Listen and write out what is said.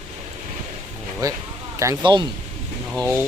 โอ้ยแกงส้ม โอ้โห